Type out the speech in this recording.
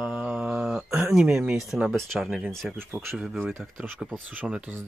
Nie miałem miejsca na bezczarny, więc jak już pokrzywy były tak troszkę podsuszone, to